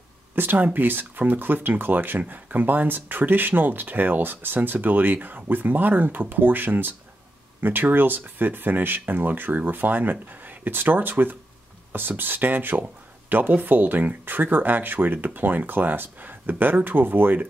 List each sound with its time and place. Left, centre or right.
0.4 s speech: right